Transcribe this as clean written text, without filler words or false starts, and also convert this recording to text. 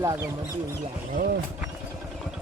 લાગે, મને તો એવું લાગે.